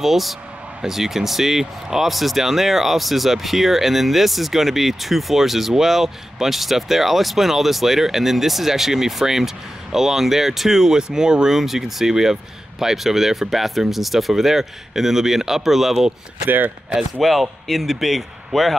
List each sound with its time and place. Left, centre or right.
0.0 s speech: centre
16.4 s speech: right
17.2 s speech: centre